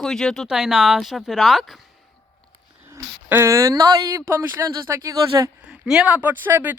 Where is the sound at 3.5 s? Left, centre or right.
Right.